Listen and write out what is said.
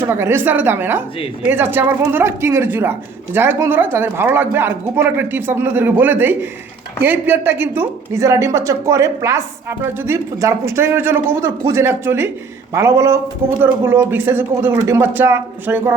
টাকা রেসারের দামে না? জি। পেয়ে যাচ্ছে আমার বন্ধুরা কিংয়ের জোড়া। তো যাই হোক বন্ধুরা, যাদের ভালো লাগবে, আর গোপন একটা টিপস আপনাদেরকে বলে দেই, এই পেয়ারটা কিন্তু নিজেরা ডিম বাচ্চা করে, প্লাস আপনার যদি যারা পোস্টারিংয়ের জন্য কবুতর খুঁজেন, অ্যাকচুয়ালি ভালো ভালো কবুতরগুলো, বিগ সাইজের কবুতরগুলো ডিম বাচ্চা পোস্টারিং করার।